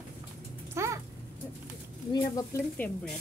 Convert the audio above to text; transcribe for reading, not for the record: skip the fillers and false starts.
Huh? We have a plenty of bread.